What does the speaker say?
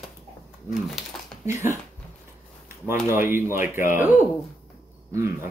Mine's like eating like Ooh.